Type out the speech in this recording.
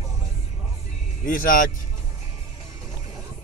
Vyřaď.